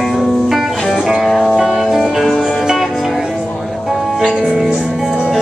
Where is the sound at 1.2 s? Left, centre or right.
Centre.